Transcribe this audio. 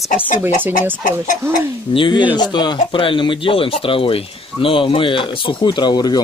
Спасибо, я сегодня не успела. Не уверен, что правильно мы делаем с травой, но мы сухую траву рвем.